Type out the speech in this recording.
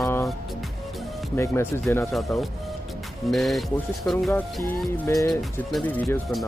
मैं एक मैसेज देना चाहता हूँ। मैं कोशिश करूँगा कि मैं जितने भी वीडियोस बना